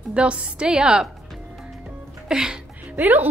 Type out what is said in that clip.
They'll stay up. They don't